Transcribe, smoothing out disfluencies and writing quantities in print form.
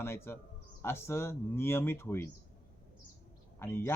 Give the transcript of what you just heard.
आणायचं, असं नियमित होईल. आणि या.